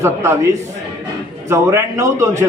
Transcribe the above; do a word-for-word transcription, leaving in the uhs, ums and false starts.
सत्तावीस चौऱ्याण्णव दोनशे.